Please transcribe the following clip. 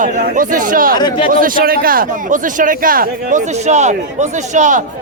2500, 2500 টাকা, 2500 টাকা, 2500, 2500।